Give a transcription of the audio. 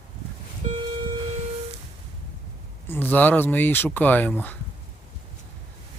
Зараз ми її шукаємо.